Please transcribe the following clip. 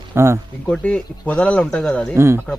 ఇంకోటి పొదలలో ఉంటాయి కదా అది, అక్కడ.